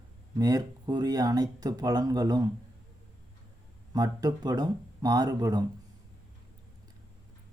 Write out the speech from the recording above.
மேற்கூறிய அனைத்து பலன்களும் மட்டுப்படும், மாறுபடும்.